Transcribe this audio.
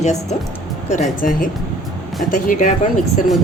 जास्त करायचं आहे. आता ही डाळ आपण मिक्सरमधून.